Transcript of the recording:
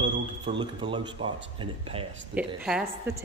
Puddled for looking for low spots, and it passed the test. It passed the